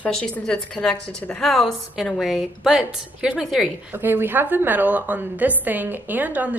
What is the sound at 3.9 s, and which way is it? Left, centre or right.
A woman's voice, right.